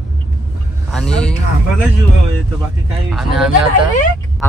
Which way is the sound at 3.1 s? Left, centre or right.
Centre.